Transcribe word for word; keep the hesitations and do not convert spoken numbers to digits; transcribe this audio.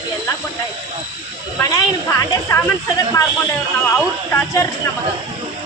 ಎಲ್ಲ ಕೊಟ್ಟಾಯ್ತು. ಮನ್ಯಾಗಿನ ಭಾಂಡೆ ಸಾಮಾನು ಸದಕ್ ಮಾರ್ಕೊಂಡೇವ್ರಿ ನಾವು. ಅವ್ರ ಟಾರ್ಚರ್ ನಮಗೆ.